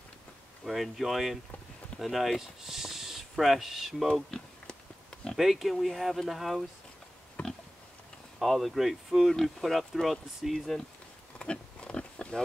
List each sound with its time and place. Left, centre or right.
0.7 s speech: centre
4.1 s a sound: centre
5.3 s speech: centre
7.4 s pig: left
8.4 s speech: centre
11.3 s pig: centre